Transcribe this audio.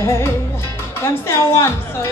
Hey, them say one, so.